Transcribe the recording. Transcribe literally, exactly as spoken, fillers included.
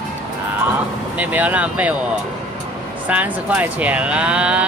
好，妹妹要浪费我三十块钱啦。